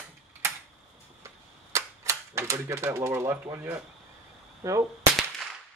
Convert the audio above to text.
Anybody get that lower left one yet? Nope.